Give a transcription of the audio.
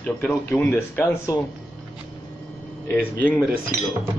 Yo creo que un descanso es bien merecido.